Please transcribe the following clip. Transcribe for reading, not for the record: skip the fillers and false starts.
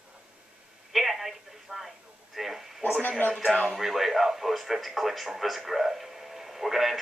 Yeah, now I get to fly. Team, we're looking at a down relay outpost 50 clicks from Visegrad. We're gonna